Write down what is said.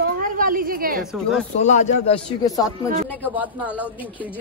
वाली जगह है। जो 16,000 दस्यु के साथ में जुड़ने के बाद में अलाउद्दीन खिलजी।